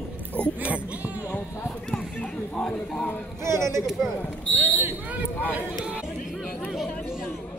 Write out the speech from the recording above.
Oh.